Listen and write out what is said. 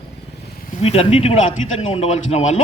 వీటన్నిటి కూడా అతీతంగా ఉండవలసిన వాళ్ళు.